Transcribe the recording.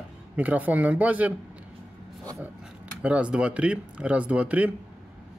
Микрофонной базе. Раз, два, три. Раз, два, три.